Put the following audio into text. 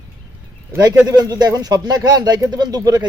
রাইখে দিবেন, যদি এখন স্বপ্না খান রাইখে দিবেন, দুপুরে।